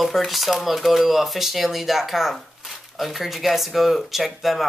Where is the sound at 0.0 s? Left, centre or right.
Centre.